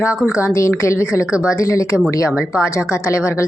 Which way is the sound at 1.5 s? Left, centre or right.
Left.